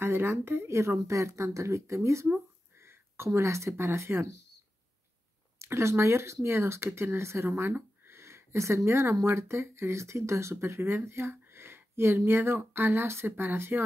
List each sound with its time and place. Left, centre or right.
0.0 s speech: right
5.6 s speech: right
8.1 s a sound: right
9.2 s speech: right